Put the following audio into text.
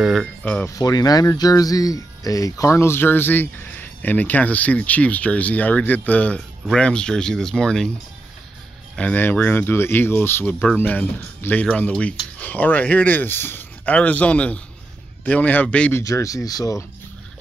A 49er jersey, a Cardinals jersey, and a Kansas City Chiefs jersey. I already did the Rams jersey this morning. And then we're gonna do the Eagles with Birdman later on the week. All right, here it is. Arizona. They only have baby jerseys, so.